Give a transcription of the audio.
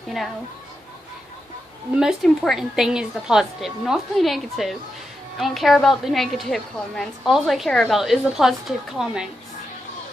You know, the most important thing is the positive, not the negative. I don't care about the negative comments. All I care about is the positive comments.